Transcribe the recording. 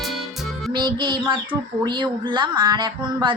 মেয়েকে এইমাত্র পড়িয়ে উঠলাম, আর এখন।